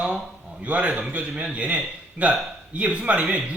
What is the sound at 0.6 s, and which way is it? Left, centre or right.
A man's voice, right.